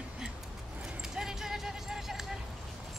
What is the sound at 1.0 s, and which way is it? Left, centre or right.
Clip-clop, centre.